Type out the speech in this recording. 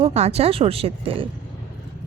কাঁচা সর্ষের তেল।